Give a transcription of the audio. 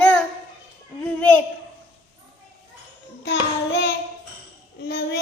विवेक. दहावे नवे.